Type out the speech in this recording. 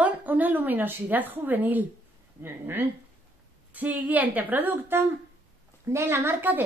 Con una luminosidad juvenil. Siguiente producto de la marca de